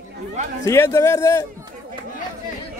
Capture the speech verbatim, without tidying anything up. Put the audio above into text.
Siguiente verde.